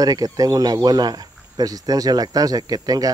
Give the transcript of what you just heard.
Que tenga una buena persistencia de lactancia, que tenga